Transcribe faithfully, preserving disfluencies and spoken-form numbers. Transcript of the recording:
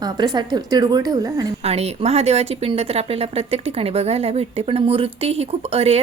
प्रसाद ठेव तिळगुळ ठेवला. आणि आणि महादेवाची पिंड तर आपल्याला प्रत्येक ठिकाणी बघायला भेटते, पण मूर्ती ही खूप अरेअर.